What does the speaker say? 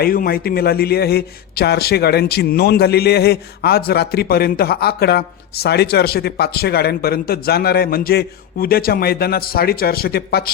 Live माहिती मिळालेली आहे. 400 गाड्यांची नोंद झालेली आहे. आज रात्रीपर्यंत हा आकडा 450 ते 500 गाड्यांपर्यंत जाणार आहे. म्हणजे उद्याच्या मैदानात 450 ते 500.